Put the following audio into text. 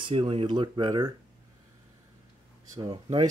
Ceiling, it'd look better. So nice.